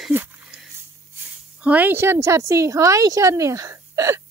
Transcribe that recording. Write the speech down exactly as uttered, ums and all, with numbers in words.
Häuschen, Schatzi, Häuschen เนี่ย.